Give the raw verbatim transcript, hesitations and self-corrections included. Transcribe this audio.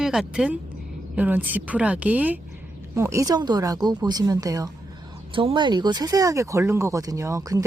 같은 이런 지푸라기 뭐 이 정도라고 보시면 돼요. 정말 이거 세세하게 걸른 거거든요. 근데